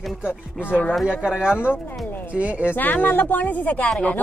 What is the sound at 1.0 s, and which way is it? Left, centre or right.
Speech, right.